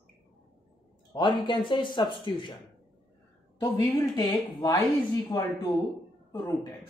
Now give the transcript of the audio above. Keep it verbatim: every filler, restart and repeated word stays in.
or you can say substitution. So we will take y is equal to root x.